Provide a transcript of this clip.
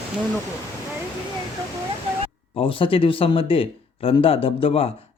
पावसाच्या दिवसामध्ये रंधा धबधबा.